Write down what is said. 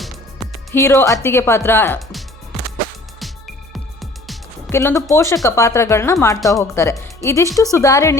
Hero ಅತ್ತಿಗೆ ಪಾತ್ರ, ಕೆಲವೊಂದು ಪೋಷಕ ಪಾತ್ರಗಳನ್ನ ಮಾಡ್ತಾ ಹೋಗ್ತಾರೆ. ಇದಿಷ್ಟು ಸುಧಾರಣೆ.